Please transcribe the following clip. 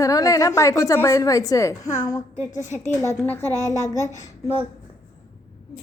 ठरवलंय ना बायकोचा बैल व्हायचंय. हां, मग त्याच्यासाठी लग्न करायला लागल मग.